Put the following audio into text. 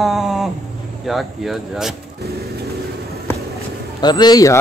क्या किया जाए। अरे यार।